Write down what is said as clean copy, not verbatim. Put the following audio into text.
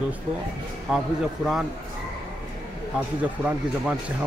दोस्तों, हाफिज़ कुरान की ज़बान से हम।